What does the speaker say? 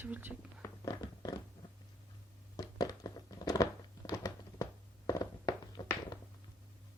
Açabilecek mi?